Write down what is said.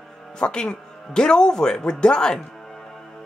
Fucking get over it. We're done.